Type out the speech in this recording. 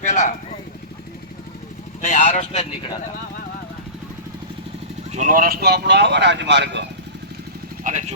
પેલા આ રસ્તે જ નીકળ્યા હતા. જૂનો રસ્તો આપણો આવો રાજમાર્ગ અને.